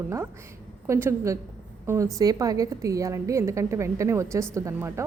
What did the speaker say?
కొంచెం సేపు ఆగాక తీయాలండి, ఎందుకంటే వెంటనే వచ్చేస్తుంది అనమాట.